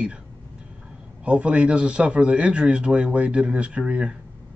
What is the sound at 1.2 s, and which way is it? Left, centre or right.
A man's voice, centre.